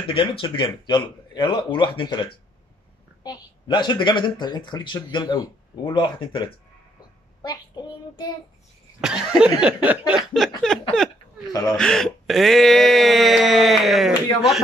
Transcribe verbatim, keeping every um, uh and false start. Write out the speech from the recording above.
جامد، شد جامد، يلا يلا قول واحد اتنين تلاتة. واحد. لا شد جامد، انت انت خليك شد جامد قوي، قول واحد اتنين تلاتة. واحد اتنين تلاتة. خلاص أهو. إيه. يا بطل.